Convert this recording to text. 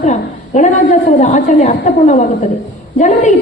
ಗಣರಾಜ್ಯೋತ್ಸವದ ಆಚರಣೆ ಅರ್ಥಪೂರ್ಣವಾಗುತ್ತದೆ. ಜನವರಿ.